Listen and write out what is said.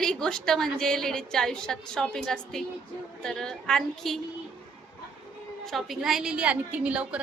ही गोष्ट म्हणजे लेडीजच्या आयुष्यात शॉपिंग असते, तर आणखी शॉपिंग राहिलेली आणि ती मी लवकर.